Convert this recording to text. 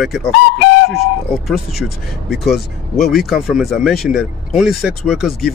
Of prostitutes, because where we come from, as I mentioned, that only sex workers give.